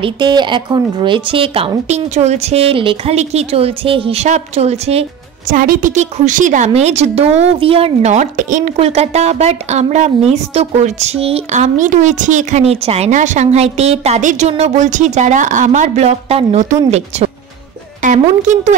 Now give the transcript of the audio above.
বাড়িতে এখন রয়েছে, কাউন্টিং চলছে, লেখালেখি চলছে, হিসাব চলছে, চারিদিকে খুশির আমেজ। Though we are not in Kolkata, but আমরা মিস তো করছি। আমি রয়েছি এখানে চায়না সাংহাইতে, তাদের জন্য বলছি যারা আমার ব্লগটা নতুন দেখছো। এমন কিন্তু।